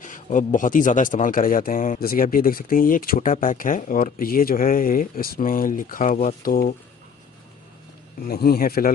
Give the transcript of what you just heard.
और बहुत ही ज़्यादा इस्तेमाल करे जाते हैं। जैसे कि आप ये देख सकते हैं, ये एक छोटा पैक है और ये जो है इसमें लिखा हुआ तो नहीं है फ़िलहाल।